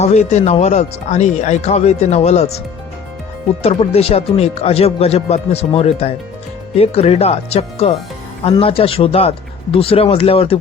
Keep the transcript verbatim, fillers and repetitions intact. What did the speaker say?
हवे ते नवलच आणि ऐकावे ते नवलच. उत्तर प्रदेशातून एक अजब गजब बातमी समोर येत आहे. एक रेडा चक्क अन्नाच्या शोधात दुसऱ्या मजल्यावरती.